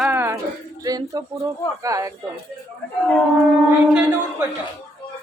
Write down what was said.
হ্যাঁ, ট্রেন তো পুরো ফাঁকা একদম।